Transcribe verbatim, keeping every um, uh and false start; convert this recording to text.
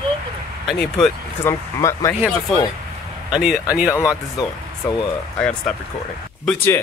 I need to put, because I'm my, my hands are full. I need I need to unlock this door. So uh, I gotta stop recording. But yeah.